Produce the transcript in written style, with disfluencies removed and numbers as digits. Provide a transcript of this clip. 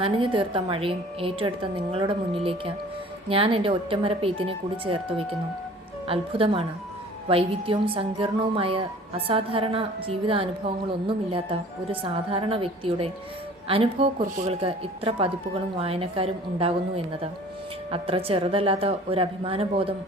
നനഞ്ഞു തീർത്ത മഴയും ഏറ്റെടുത്ത നിങ്ങളുടെ മുന്നിലേക്ക് ഞാൻ എന്റെ ഒറ്റമരപ്പെയ്ത്തിനെ കൂടി ചേർത്ത് വയ്ക്കുന്നു. അത്ഭുതമാണ്. വൈവിധ്യവും സങ്കീർണവുമായ അസാധാരണ ജീവിതാനുഭവങ്ങളൊന്നുമില്ലാത്ത ഒരു സാധാരണ വ്യക്തിയുടെ അനുഭവക്കുറിപ്പുകൾക്ക് ഇത്ര പതിപ്പുകളും വായനക്കാരും ഉണ്ടാകുന്നു എന്നത്. അത്ര ചെറുതല്ലാത്ത ഒരു അഭിമാനബോധം.